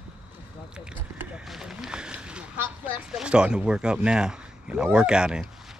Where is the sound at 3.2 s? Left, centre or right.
Right.